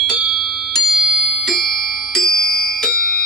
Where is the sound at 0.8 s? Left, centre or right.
Centre.